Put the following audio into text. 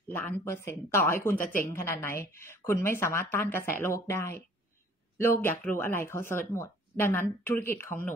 1,000,000%ต่อให้คุณจะเจ๋งขนาดไหน คุณไม่สามารถต้านกระแสโลกได้ โลกอยากรู้อะไรเขา search หมด ดังนั้นธุรกิจของหนู